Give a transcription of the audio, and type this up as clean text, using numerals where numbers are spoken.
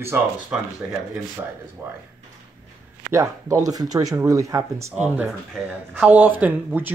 You saw the sponges they have inside is why. Yeah, all the filtration really happens in there. Different pads. How often would you